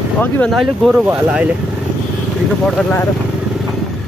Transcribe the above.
अघिभन्दा अहिले गोरो भयो होला, अहिले हिजो पाउडर लाएर।